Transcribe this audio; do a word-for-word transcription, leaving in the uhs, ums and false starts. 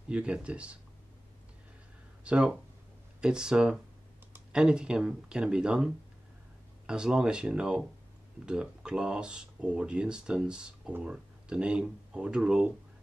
You get this. So it's uh, anything can, can be done as long as you know the class or the instance or the name or the role.